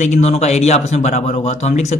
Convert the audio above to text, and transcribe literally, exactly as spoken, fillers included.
हैं कि इन दोनों का एरिया आपस में बराबर होगा। तो हम लिख सकते